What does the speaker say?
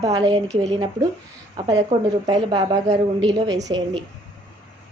ఆలయానికి వెళ్ళినప్పుడు ఆ 11 రూపాయలు బాబాగారు ఉండిలో వేసేయండి.